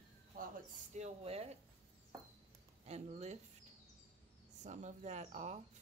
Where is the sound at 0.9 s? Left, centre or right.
Right.